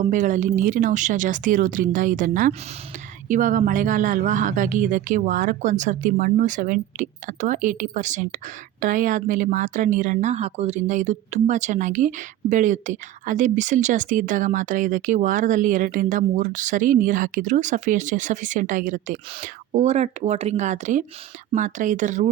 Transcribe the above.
ಕೊಂಬೆಗಳಲ್ಲಿ ನೀರಿನ ಅಂಶ ಜಾಸ್ತಿ ಇರೋದ್ರಿಂದ ಇದನ್ನು ಇವಾಗ ಮಳೆಗಾಲ ಅಲ್ವಾ, ಹಾಗಾಗಿ ಇದಕ್ಕೆ ವಾರಕ್ಕೊಂದು ಸರ್ತಿ ಮಣ್ಣು 70 ಅಥವಾ 80% ಡ್ರೈ ಆದಮೇಲೆ ಮಾತ್ರ ನೀರನ್ನು ಹಾಕೋದ್ರಿಂದ ಇದು ತುಂಬ ಚೆನ್ನಾಗಿ ಬೆಳೆಯುತ್ತೆ. ಅದೇ ಬಿಸಿಲು ಜಾಸ್ತಿ ಇದ್ದಾಗ ಮಾತ್ರ ಇದಕ್ಕೆ ವಾರದಲ್ಲಿ 2ರಿಂದ 3 ಸರಿ ನೀರು ಹಾಕಿದರೂ ಸಫಿಸಿಯೆಂಟ್ ಆಗಿರುತ್ತೆ. ಓವರ್ ವಾಟ್ರಿಂಗ್ ಆದರೆ ಮಾತ್ರ ಇದರ ರೂಟ್.